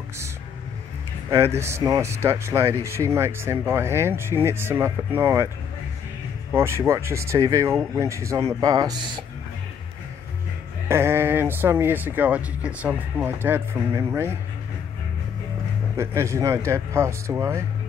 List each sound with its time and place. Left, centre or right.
1.3 s speech: centre
6.5 s speech: centre
10.9 s speech: centre
16.0 s speech: centre